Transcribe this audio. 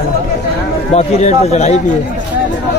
باقی ریٹ تے چڑھائی پئی ہے۔